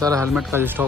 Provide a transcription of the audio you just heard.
सारा हेलमेट का स्टॉक।